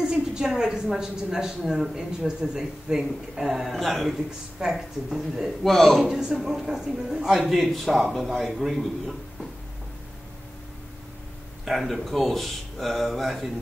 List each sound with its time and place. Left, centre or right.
0.0 s a sound: centre
0.5 s a man's voice: centre
5.6 s a man's voice: centre
11.6 s a man's voice: centre